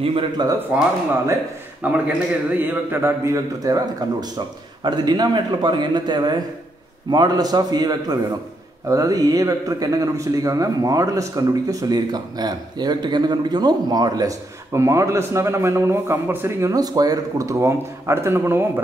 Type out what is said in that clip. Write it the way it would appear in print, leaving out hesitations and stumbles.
நியூமரேட்டரில் அதாவது ஃபார்முலாவில் நம்மளுக்கு என்ன கேட்குது? A vector dot B vector தேவை, அதை கண்டுபிடிச்சிட்டோம். அடுத்து டினாமினேட்டரில் பாருங்கள் என்ன தேவை? Modulus of A vector வேணும். அதாவது ஏ வெக்டருக்கு என்ன கண்டுபிடிக்க சொல்லியிருக்காங்க? மாடுலஸ் கண்டுபிடிக்க சொல்லியிருக்காங்க. ஏ வெக்டருக்கு என்ன கண்டுபிடிக்கணும்? மாடுலஸ். இப்போ மாடுலஸ்னாவே நம்ம என்ன பண்ணுவோம்? கம்பல்சரி இங்கே ஸ்கொயர் ரூட் கொடுத்துருவோம். அடுத்து என்ன பண்ணுவோம்?